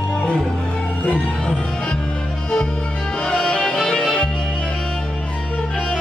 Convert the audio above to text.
(no speech)